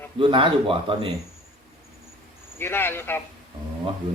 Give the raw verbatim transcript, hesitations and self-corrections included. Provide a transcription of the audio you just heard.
อยู่นาอยู่บ่ตอนนี้ อยู่หน้าอยู่ครับ อ๋ออยู่